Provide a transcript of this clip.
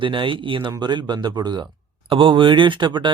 അതിനായി ഈ നമ്പറിൽ ബന്ധപ്പെടുക. അപ്പോൾ വീഡിയോ ഇഷ്ടപ്പെട്ടാൽ